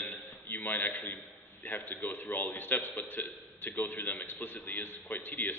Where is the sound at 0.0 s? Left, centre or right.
Left.